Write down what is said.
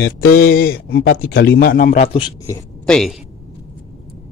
T435 600 T.